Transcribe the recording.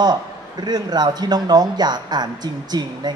เรื่องราวที่น้องๆอยากอ่านจริงๆนะ